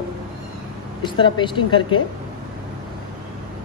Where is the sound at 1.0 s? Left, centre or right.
Centre.